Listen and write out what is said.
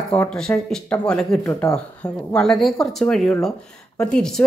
Autorickshaw ഇഷ്ടം പോലെ കിട്ടും കേട്ടോ. വളരെ കുറച്ച് വഴിയുള്ളൂ. അപ്പോൾ തിരിച്ച്.